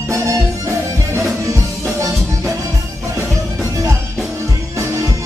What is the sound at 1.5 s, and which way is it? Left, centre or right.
Music, right.